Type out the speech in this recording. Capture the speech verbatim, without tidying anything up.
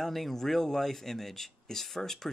Real-life image is first.